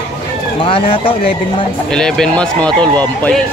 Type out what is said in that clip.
Mga ano na to, 11 months. 11 months mga tol, 1.5.